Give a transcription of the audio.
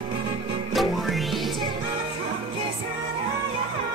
이제 어떻게 살아야.